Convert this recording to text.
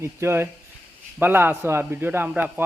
নিশ্চয় ভালা আছো। আর ভিডিওটা আমরা।